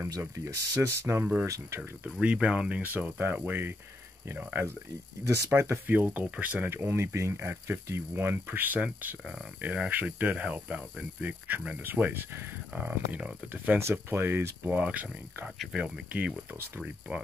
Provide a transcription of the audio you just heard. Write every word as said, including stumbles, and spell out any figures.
Terms of the assist numbers, in terms of the rebounding. So that way, you know, as despite the field goal percentage only being at fifty-one percent, um, it actually did help out in big, tremendous ways. Um, you know, the defensive plays, blocks. I mean, God, JaVale McGee with those three,